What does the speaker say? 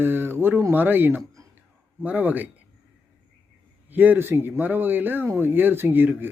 ஒரு மர இனம், மர வகை ஏறுசிங்கி. மர வகையில் ஏறுசிங்கி இருக்குது.